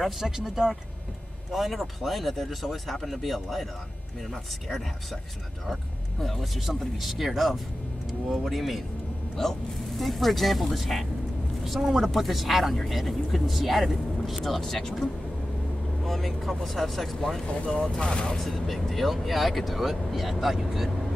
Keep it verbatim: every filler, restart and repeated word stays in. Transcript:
Have sex in the dark? Well, I never planned it. There just always happened to be a light on. I mean, I'm not scared to have sex in the dark. Well, unless there's something to be scared of. Well, what do you mean? Well, take for example this hat. If someone were to put this hat on your head and you couldn't see out of it, would you still have sex with them? Well, I mean, couples have sex blindfolded all the time. I don't see the big deal. Yeah, I could do it. Yeah, I thought you could.